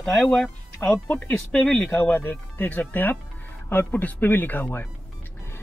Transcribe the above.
बताया हुआ है। आउटपुट इस पे भी लिखा हुआ है, देख सकते हैं आप, आउटपुट इस पे भी लिखा हुआ है।